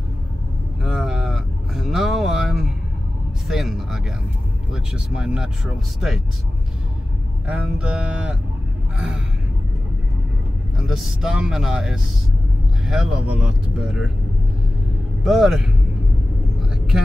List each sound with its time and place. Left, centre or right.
0.8 s vehicle: centre
3.4 s speech: centre
7.4 s speech: centre
10.8 s speech: centre
15.2 s speech: centre
16.7 s vehicle: centre